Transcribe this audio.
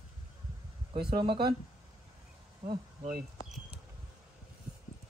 អង្គុយស្រួលមកកូនអូអង្គុយ។